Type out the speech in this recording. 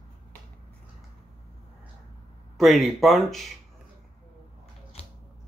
Brady Bunch.